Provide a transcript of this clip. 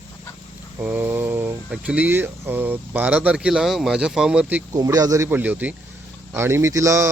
Actually 12 तारखेला माझ्या फार्मवरती कोंबडी आजारी पडली होती आणि मी तिला.